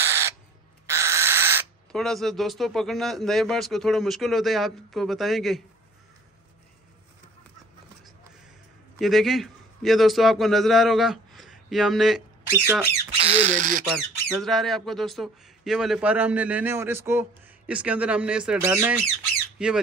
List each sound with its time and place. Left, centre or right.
0.0 s crow: centre
0.8 s speech: centre
8.9 s a man's voice: centre
13.3 s speech: centre
13.9 s speech: centre